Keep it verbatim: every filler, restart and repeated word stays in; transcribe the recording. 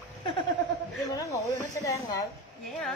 Nhưng mà nó nguội rồi nó sẽ đen lại. Vậy hả?